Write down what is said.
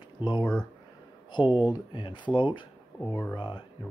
Lower, hold, and float, or